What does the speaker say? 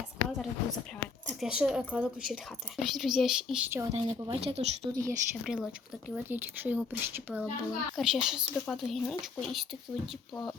Я склала, зараз буду закривати. Так, я ще кладу ключі від хати. Короче, друзі, я ще одне не побачила, то що тут є ще брілочок такий от, я тільки що його прищепила була. Короче, я ще собі кладу гіночку і такі от, типу,